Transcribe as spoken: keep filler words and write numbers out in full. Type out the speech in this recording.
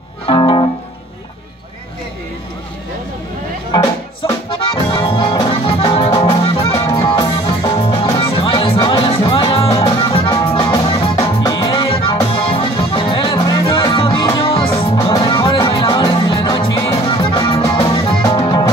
So. Se baila, se baila, se baila. Yeah. El premio a estos niños, los mejores bailadores de la noche.